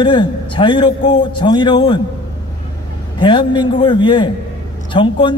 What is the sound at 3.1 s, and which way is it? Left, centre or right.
A man's voice, centre.